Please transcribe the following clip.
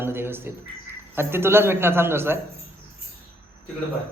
व्यवस्थित. हत्ती तुलाच भेटणार, थांब जरा. तिकडे पाय.